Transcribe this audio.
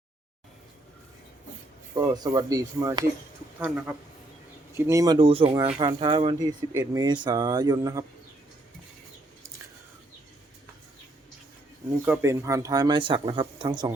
ก็สวัสดีสมาชิกทุกท่านนะครับ คลิปนี้มาดูส่งงานพานท้ายวันที่ 11 เมษายนนะครับ นี่ก็เป็นพานท้ายไม้สักนะครับ ทั้งสอง